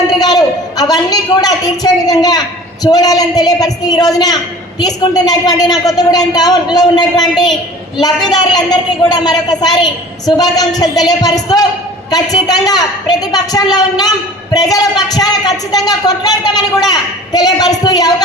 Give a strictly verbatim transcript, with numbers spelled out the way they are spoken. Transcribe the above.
గారు అవన్నీ కూడా తీర్చే విధంగా చూడాలని తెలియపరుస్తూ, ఈ రోజున తీసుకుంటున్నటువంటి నా కొత్తగూడెం టౌన్లో ఉన్నటువంటి లబ్ధిదారులందరికీ కూడా మరొకసారి శుభాకాంక్షలు తెలియపరుస్తూ, ఖచ్చితంగా ప్రతిపక్షంలో ఉన్నాం, ప్రజల పక్షాన ఖచ్చితంగా కొట్లాడతామని కూడా తెలియపరుస్తూ ఈ అవకాశం.